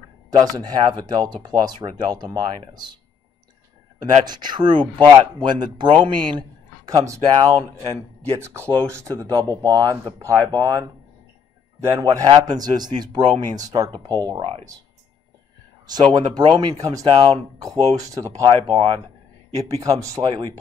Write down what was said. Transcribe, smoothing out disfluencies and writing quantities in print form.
doesn't have a delta plus or a delta minus. And that's true, but when the bromine comes down and gets close to the double bond, the pi bond, then what happens is these bromines start to polarize. So when the bromine comes down close to the pi bond, it becomes slightly